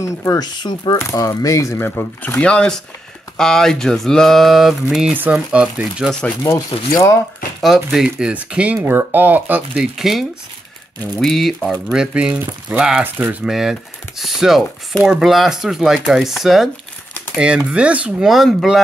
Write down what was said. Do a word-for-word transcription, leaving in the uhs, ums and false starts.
Super, super amazing, man. But to be honest, I just love me some update, just like most of y'all. Update is king. We're all update kings, and we are ripping blasters, man. So four blasters, like I said, and this one blast.